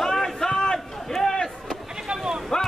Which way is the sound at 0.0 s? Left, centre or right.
Centre.